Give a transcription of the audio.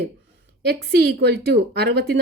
X equal to 64.